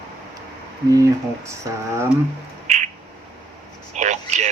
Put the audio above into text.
มี 63 67